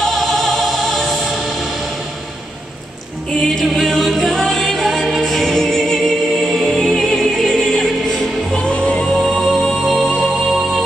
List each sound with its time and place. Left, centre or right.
0.0 s music: centre
1.2 s train: centre
3.3 s music: centre
8.5 s music: left
9.1 s music: centre